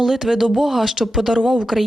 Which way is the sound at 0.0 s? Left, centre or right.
Centre.